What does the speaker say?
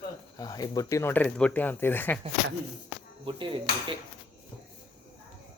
ಹಾಂ, ಈ ಬುಟ್ಟಿ ನೋಡ್ರಿ, ಇದು ಬುಟ್ಟಿ ಅಂತ ಇದೆ. ಬುಟ್ಟಿ ರೀ, ಇದು ಬುಟ್ಟಿ.